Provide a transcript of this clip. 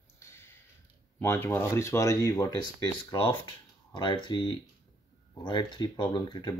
पांच हमारा आखिरी सवाल है जी, What is spacecraft? Write three problem created।